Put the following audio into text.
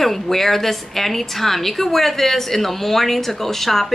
You can wear this anytime. You can wear this in the morning to go shopping.